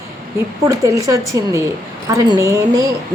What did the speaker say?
ఇప్పుడు తెలిసొచ్చింది, అరే నేనే.